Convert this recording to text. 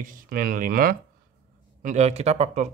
X min 5. Kita faktor.